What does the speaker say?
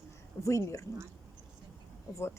Вимірно. Вот.